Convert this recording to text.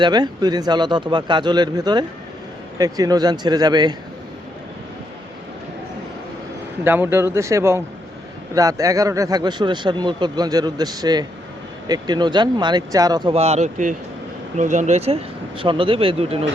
যাবে প্রিন্স আওলাদ অথবা কাজলের ভিতরে। একটি নৌযান ছেড়ে যাবে ডামুড্যার উদ্দেশ্যে এবং রাত 11টায় থাকবে সুরেশ্বর মুরকতগঞ্জের উদ্দেশ্যে একটি নৌযান, মানিক 4 অথবা আরও একটি নৌযান রয়েছে স্বর্ণদ্বীপ, এই দুটি নৌযান।